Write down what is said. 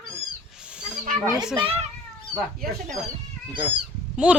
3.